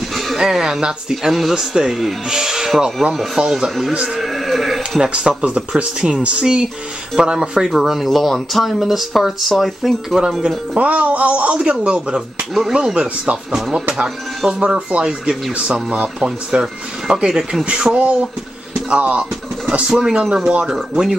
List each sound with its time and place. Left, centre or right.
0.3 s speech: centre
3.2 s speech: centre
4.2 s sheep: centre
5.0 s speech: centre
5.4 s speech: right
7.6 s speech: centre
8.1 s speech: centre
10.7 s speech: right; by 13.8 s centre
14.6 s speech: right
17.9 s speech: right
19.9 s speech: centre